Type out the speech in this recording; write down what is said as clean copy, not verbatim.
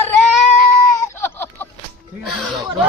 রে।